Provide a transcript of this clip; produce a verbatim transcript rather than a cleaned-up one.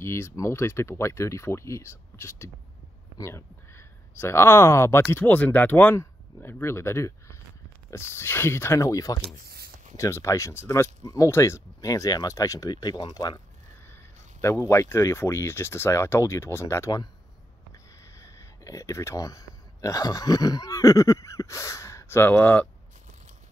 Years. Maltese people wait thirty, forty years just to, you know, say, ah, but it wasn't that one. And really, they do. It's, you don't know what you're fucking with in terms of patience. The most Maltese, hands down, most patient people on the planet. They will wait thirty or forty years just to say, I told you it wasn't that one. Every time. So, uh,